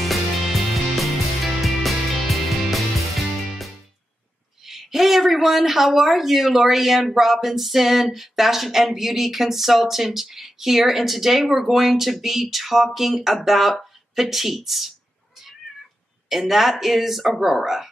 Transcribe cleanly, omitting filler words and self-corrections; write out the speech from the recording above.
Hey everyone, how are you? Loriann Robinson, fashion and beauty consultant here, and today we're going to be talking about petites, and that is Aurora.